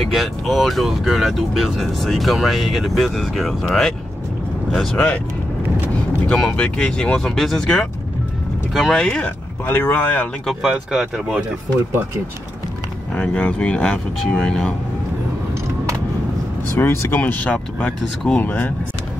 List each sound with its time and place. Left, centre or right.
0.0 s speech: centre
4.9 s speech: centre
6.2 s speech: centre
10.4 s speech: centre
13.1 s speech: centre
16.7 s speech: left